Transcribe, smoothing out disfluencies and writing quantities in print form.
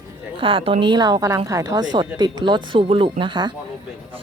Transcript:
ค่ะ ตัวนี้เรากำลังถ่ายทอดสดติดรถซูบูรุนะคะ